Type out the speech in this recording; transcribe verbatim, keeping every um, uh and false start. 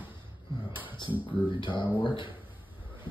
Oh, that's some groovy tile work.